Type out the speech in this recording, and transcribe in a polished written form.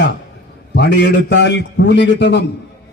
പണിയെടുത്താൽ കൂലി കിട്ടണം.